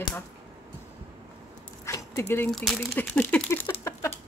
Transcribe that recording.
Tigiring, tigiring, tigiring.